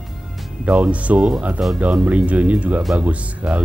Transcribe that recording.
Daun so atau daun melinjo ini juga bagus sekali.